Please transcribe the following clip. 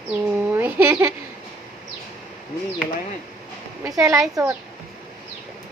โอ้ย นี่เดี๋ยวไลฟ์ให้ ไม่ใช่ไลฟ์สด